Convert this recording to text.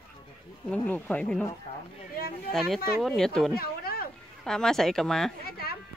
เบิ่งลูกข่อยพี่น้อง แต่เนี้ยตูน เนี้ยตูน พามาใส่กับมา